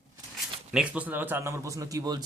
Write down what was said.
Next প্রশ্ন দেখো, 4 নম্বর প্রশ্ন কি বলছে?